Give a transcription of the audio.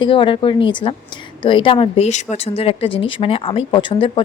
থেকে অর্ডার করে নিয়েছিলাম। তো এটা আমার বেশ পছন্দের একটা জিনিস, মানে আমি পছন্দের।